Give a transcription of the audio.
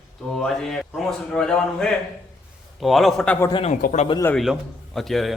તો આજે પ્રમોશન કરવા જવાનું છે, તો હાલો ફટાફટ છે ને હું કપડાં બદલાવી લઉં અત્યારે.